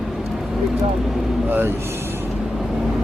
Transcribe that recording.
아이씨.